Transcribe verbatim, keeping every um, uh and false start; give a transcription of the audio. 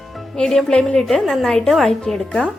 Medium ഫ്ലെയിമിലിട്ട് നന്നായിട്ട് വഴറ്റിയെടുക്കുക.